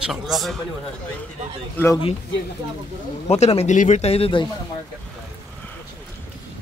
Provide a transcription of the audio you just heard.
Shucks. Logi. Buti na may deliver tayo today.